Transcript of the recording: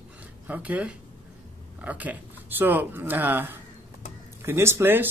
Okay. So in this place.